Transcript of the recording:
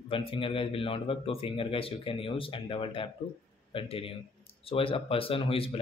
One finger guys will not work, two finger guys you can use, and double tap to continue. So guys, a person who is